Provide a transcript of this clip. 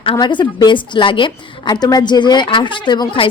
আমার কাছে বেস্ট লাগে। আর তোমরা যে যে আসছো এবং খাই।